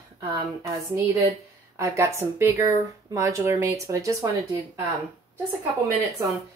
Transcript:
as needed. I've got some bigger Modularmates, but I just want to do just a couple minutes on